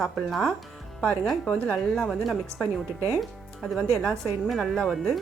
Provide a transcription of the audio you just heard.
சாப்பிட்லாம். பாருங்கள், இப்போ வந்து நல்லா வந்து நான் மிக்ஸ் பண்ணி விட்டுட்டேன். அது வந்து எல்லா சைடுமே நல்லா வந்து